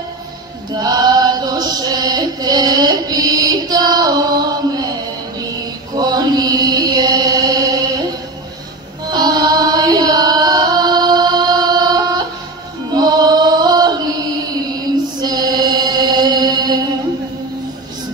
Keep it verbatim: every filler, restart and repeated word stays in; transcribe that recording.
Da doše te pitao me niko nije, a ja molim se.